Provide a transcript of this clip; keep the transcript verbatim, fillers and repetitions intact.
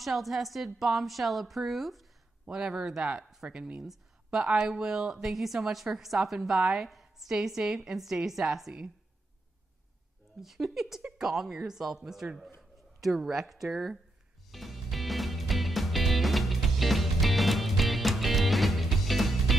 Bombshell tested, bombshell approved, whatever that frickin' means. But I will thank you so much for stopping by. Stay safe and stay sassy. You need to calm yourself, Mister Director.